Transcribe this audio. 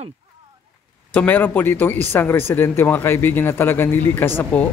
So meron po ditong isang residente, mga kaibigan, na talagang nilikas na po.